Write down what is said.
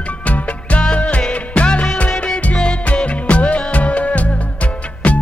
Gully, gully with the dread them world.